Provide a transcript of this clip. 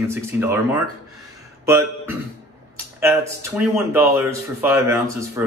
and $16 mark. But at $21 for 5 ounces for